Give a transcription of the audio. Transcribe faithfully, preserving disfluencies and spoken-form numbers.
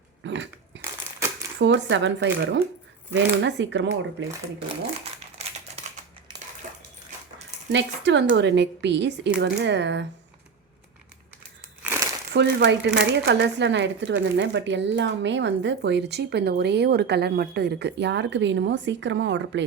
Four seven five வரும். வேணும்னா சீக்கிரமாக ஆர்டர் ப்ளேஸ் பண்ணிக்கோங்க. நெக்ஸ்ட்டு வந்து ஒரு நெக் பீஸ். இது வந்து ஃபுல் ஒயிட்டு. நிறைய கலர்ஸில் நான் எடுத்துகிட்டு வந்திருந்தேன். பட் எல்லாமே வந்து போயிருச்சு. இப்போ இந்த ஒரே ஒரு கலர் மட்டும் இருக்குது. யாருக்கு வேணுமோ சீக்கிரமாக ஆர்டர் ப்ளேஸ்.